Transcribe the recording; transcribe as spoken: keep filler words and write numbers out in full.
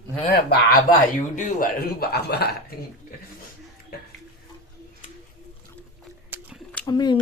হ্যাঁ বাবা, ইউটিউবার বাবা। আমি।